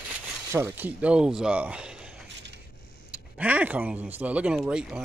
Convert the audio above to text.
Try to keep those pine cones and stuff. Look at them right.